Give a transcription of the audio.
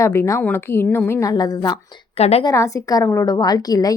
அப்படின்னா உனக்கு இன்னுமே நல்லது தான். கடக ராசிக்காரங்களோட வாழ்க்கையில்.